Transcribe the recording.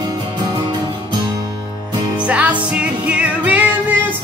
As I sit here in this